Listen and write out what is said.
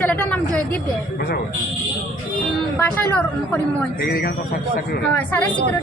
ছেলেটার নাম জয়দীপ দে। বাসা কই? বাসায় করিমগঞ্জ। এখানে তো চাকরি করে? হয়, স্যারের সিকিউরিটি।